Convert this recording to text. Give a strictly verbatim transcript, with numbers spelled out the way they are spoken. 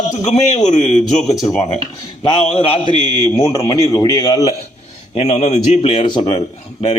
எல்லாத்துக்குமே ஒரு ஜோக் வச்சுருப்பாங்க. நான் வந்து ராத்திரி மூன்றரை மணி இருக்கும், விடிய காலில் என்னை வந்து அந்த ஜீப்பில் ஏற சொல்கிறாரு. டைரக்டர்.